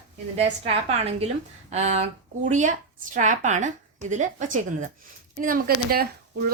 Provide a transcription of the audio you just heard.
ഇതിന്റെ സ്ട്രാപ്പ് ആണെങ്കിലും കൂടിയ സ്ട്രാപ്പാണ് ഇതിൽ വച്ചേക്കുന്നത്. ഇനി നമുക്കിതിന്റെ.